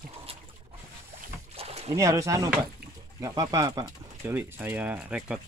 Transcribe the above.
Ini harus anu, Pak. Nggak apa-apa, Pak Joli, saya rekod.